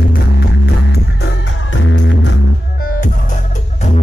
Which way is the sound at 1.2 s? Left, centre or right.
Left.